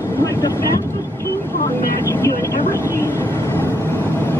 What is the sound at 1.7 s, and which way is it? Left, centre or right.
Speech, left.